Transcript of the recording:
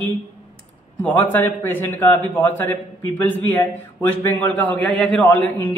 बहुत सारे पेशेंट का अभी बहुत सारे पीपल्स भी है, वेस्ट बंगाल का हो गया या फिर ऑल इंडिया।